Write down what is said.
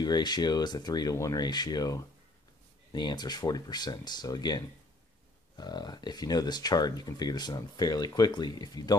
Ratio is a 3-to-1 ratio. The answer is 40%. So again, if you know this chart, you can figure this out fairly quickly. If you don't,